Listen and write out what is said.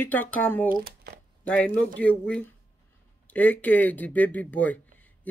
Talk am o, na Enogie Wi, AKA the baby boy.